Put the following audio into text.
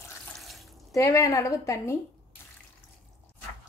தேவையான அளவு தண்ணி.